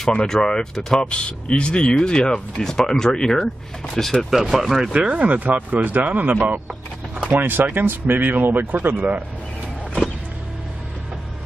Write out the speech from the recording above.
Fun to drive. The top's easy to use. You have these buttons right here. Just hit that button right there and the top goes down in about 20 seconds, maybe even a little bit quicker than that.